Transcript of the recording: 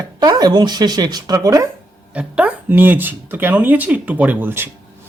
একটা এবং শেষে এক্সট্রা করে একটা নিয়েছি। তো কেন নিয়েছি একটু পরে বলছি।